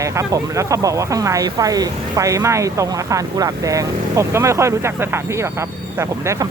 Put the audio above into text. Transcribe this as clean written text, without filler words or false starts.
ครับผมแล้วเขาบอกว่าข้างในไฟไหม้ตรงอาคารกุหลาบแดง ผมก็ไม่ค่อยรู้จักสถานที่หรอกครับ แต่ผมได้คำ